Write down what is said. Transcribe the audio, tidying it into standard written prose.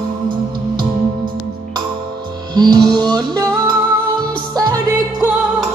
Mùa đông sẽ đi qua.